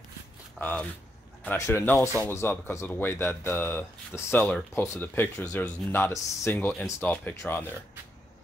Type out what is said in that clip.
And I should have known something was up because of the way that the seller posted the pictures. There's not a single install picture on there.